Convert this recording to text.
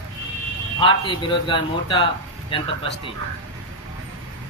भारतीय बेरोजगार मोर्चा जनपद बस्ती।